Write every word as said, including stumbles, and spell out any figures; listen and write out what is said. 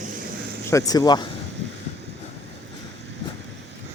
Ще ціла.